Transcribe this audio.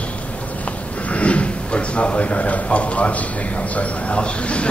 But it's not like I have paparazzi hanging outside my house or anything.